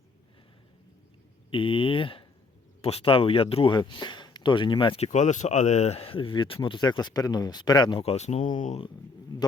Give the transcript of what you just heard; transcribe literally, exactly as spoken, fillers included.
І поставив я друге, теж німецьке колесо, але від мотоцикла з переднього, з переднього колеса. Ну,